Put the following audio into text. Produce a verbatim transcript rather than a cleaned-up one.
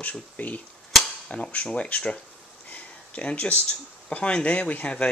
Would be an optional extra. And just behind there we have a